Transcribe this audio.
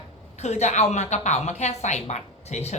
คือจะเอามากระเป๋ามาแค่ใส่บัตรเฉ